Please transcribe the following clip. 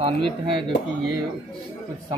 हैं जो कि ये कुछ।